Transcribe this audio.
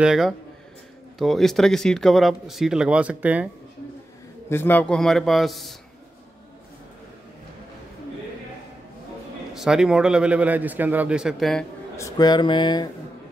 जाएगा। तो इस तरह की सीट कवर आप सीट लगवा सकते हैं, जिसमें आपको हमारे पास सारी मॉडल अवेलेबल है, जिसके अंदर आप देख सकते हैं स्क्वायर में।